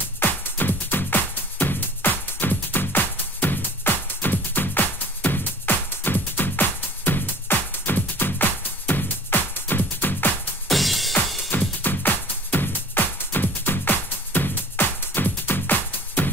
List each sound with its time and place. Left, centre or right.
0.2 s music: left
10.7 s music: centre
11.8 s music: left